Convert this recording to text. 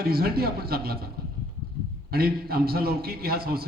रिझल्टही आपण चांगला चांगला आणि आमचा लौकिक ह्या संस्थे.